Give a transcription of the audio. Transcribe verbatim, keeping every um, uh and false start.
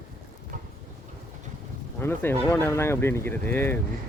மனுஷன் எவ்வளோ நேரம் தாங்க அப்படியே நிற்கிறது?